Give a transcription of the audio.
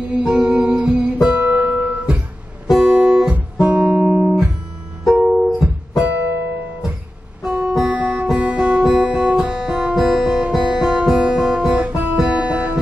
(no speech)